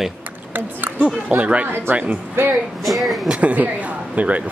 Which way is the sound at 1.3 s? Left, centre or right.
Centre.